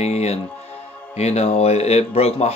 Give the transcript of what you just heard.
And you know, it broke my